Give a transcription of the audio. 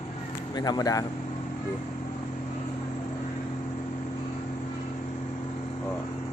ไม่ธรรมดาครับ ดู ก็